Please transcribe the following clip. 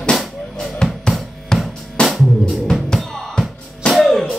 Two.